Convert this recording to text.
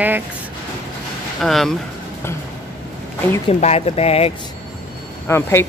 Bags. And you can buy the bags, paper.